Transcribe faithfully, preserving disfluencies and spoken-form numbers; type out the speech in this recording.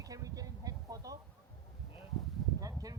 Can we get in take photo? Can, can.